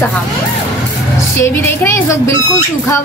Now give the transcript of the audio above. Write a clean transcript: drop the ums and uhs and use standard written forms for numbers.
शेबी देख रहे हैं इस वक्त बिल्कुल सूखा।